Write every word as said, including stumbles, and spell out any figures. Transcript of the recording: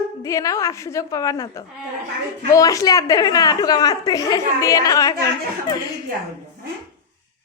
দিয়ে নাও, আর সুযোগ পাবা না তো, বউ আসলে আর দেবে না ঢোকা মারতে। দিয়ে নাও এখন। আগে আমাদেরই দেওয়া হলো, হ্যাঁ।